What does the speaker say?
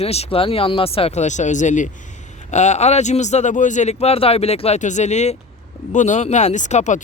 Işıkların yanması arkadaşlar özelliği. Aracımızda da bu özellik var. Day Black Light özelliği. Bunu mühendis kapatıyor.